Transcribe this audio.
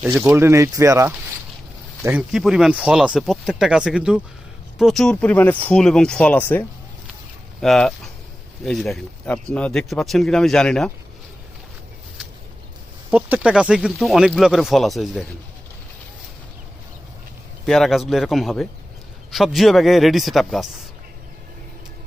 এই যে golden eight পেয়ারা, দেখেন কি পরিমাণ ফল আছে। প্রত্যেকটা গাছে কিন্তু প্রচুর পরিমাণে ফুল এবং ফল আছে। এই যে দেখেন, আপনারা দেখতে পাচ্ছেন কিনা আমি জানি না, প্রত্যেকটা গাছেই কিন্তু অনেকগুলো করে ফল আছে। এই যে দেখেন পেয়ারা গাছগুলো এরকম হবে, সব জিও ব্যাগে ready set up গাছ।